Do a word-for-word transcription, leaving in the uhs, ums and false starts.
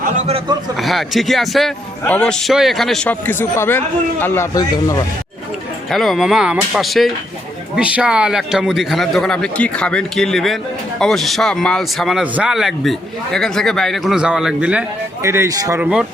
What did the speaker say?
হ্যাঁ, ঠিকই আছে, অবশ্যই এখানে সব কিছু পাবেন। আল্লাহ হাফেজ, ধন্যবাদ। হ্যালো মামা, আমার পাশেই বিশাল একটা মুদিখানার দোকান। আপনি কি খাবেন, কি নেবেন, অবশ্যই সব মাল সামানা যা লাগবে, এখান থেকে বাইরে কোনো যাওয়া লাগবে না। এটাই সর্বমোট।